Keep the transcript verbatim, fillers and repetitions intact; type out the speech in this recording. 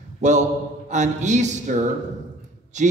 Well, on Easter,